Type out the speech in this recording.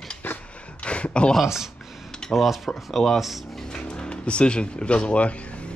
A last decision if it doesn't work.